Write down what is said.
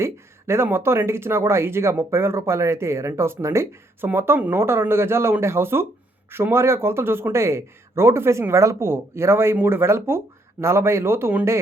లేదా మొత్తం రెంట్కి ఇచ్చినా కూడా ఈజీగా 30,000 రూపాయలు అయితే రెంట్ వస్తుందండి. సో మొత్తం 102 గజాల్లో ఉండే హౌసు. సుమారుగా కొలతలు చూసుకుంటే రోడ్డు ఫేసింగ్ వెడల్పు 23 వెడల్పు, 40 లోతు ఉండే.